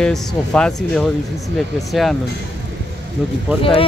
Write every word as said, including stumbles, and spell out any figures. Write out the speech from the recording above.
O fáciles o difíciles que sean, lo, lo que importa es.